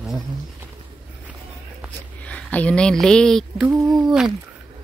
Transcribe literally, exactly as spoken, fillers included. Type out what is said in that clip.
Ayun na yung lake. Doon.